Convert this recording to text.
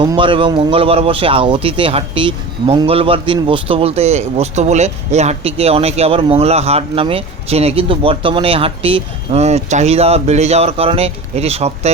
সোমবার এবং মঙ্গলবার বসে। অতীতে হাটটি মঙ্গলবার দিন বসতো বলে এই হাটটিকে অনেকে আবার মংলা হাট নামে চেনে, কিন্তু বর্তমানে এই হাটটি চাহিদা বেড়ে যাওয়ার কারণে এটি সপ্তাহে।